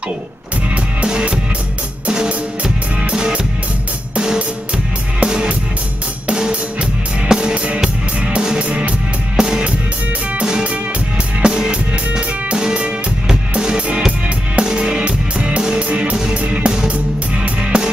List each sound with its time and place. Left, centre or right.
1.0 s music: centre
8.6 s music: right
9.4 s music: centre